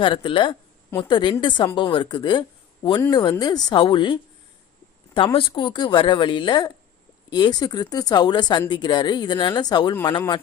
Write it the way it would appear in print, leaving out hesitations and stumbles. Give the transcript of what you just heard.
அதிகாரத்தில் மொத்தம் 2 சம்பவம் இருக்குது. ஒன்று சவுல் தமஸ்குவுக்கு வர வழியில் இயேசு கிறிஸ்து சவுலை சந்திக்கிறாரு. இதனால் சவுல் மனமாற்றம்.